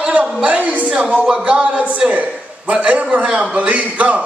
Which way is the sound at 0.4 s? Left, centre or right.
Right.